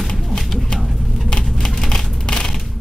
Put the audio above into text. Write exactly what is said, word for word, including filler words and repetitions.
握扶手。